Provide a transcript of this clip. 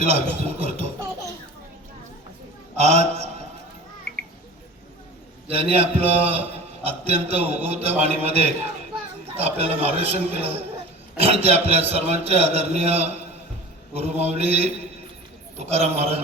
अभिवादन करतो. आज ज्यांनी आपलं अत्यंत उगवत्या वाणीमध्ये आपल्याला मार्गदर्शन केलं, ते आपल्या सर्वांचे आदरणीय गुरुमाऊली तुकाराम महाराज.